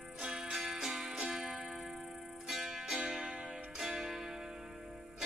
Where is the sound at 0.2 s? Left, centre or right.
Centre.